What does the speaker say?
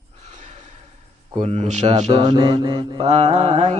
কোন সাধনে পাই।